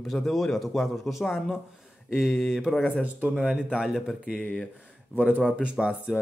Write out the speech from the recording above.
Pensate voi, è arrivato 4 lo scorso anno, e però ragazzi adesso tornerà in Italia perché vorrei trovare più spazio.